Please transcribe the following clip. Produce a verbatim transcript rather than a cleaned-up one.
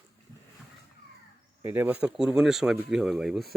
এটা এবছর কুরবানির সময় বিক্রি হবে ভাই, বুঝছেন?